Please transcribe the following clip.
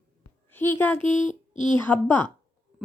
ಹೀಗಾಗಿ ಈ ಹಬ್ಬ.